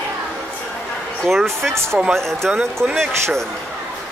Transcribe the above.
Call fix for my internet connection.